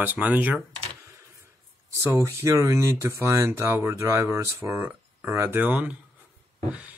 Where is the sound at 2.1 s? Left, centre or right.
Right.